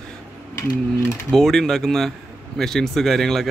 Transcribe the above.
Body ഉണ്ടാക്കുന്ന machines കാര്യങ്ങളൊക്കെ.